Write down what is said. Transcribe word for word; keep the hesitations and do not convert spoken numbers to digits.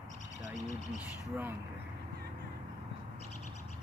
Thought you would be stronger.